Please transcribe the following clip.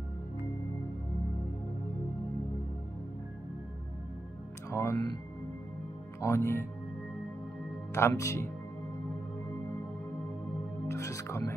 On, oni, tamci. To wszystko my.